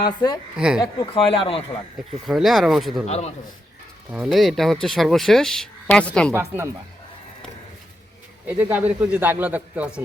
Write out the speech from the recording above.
আছে। হ্যাঁ। একটু খাওয়াইলে আরো মাংস লাগবে। একটু খাওয়াইলে আরো মাংস ধরবে। আরো মাংস ধরবে। তাহলে এটা হচ্ছে সর্বশেষ 5 নাম্বার। 5 নাম্বার। এই যে গাভীর একটু যে দাগগুলো দেখতে পাচ্ছেন।